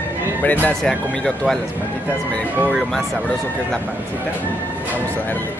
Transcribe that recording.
Brenda se ha comido todas las patitas, me dejó lo más sabroso que es la pancita. Vamos a darle.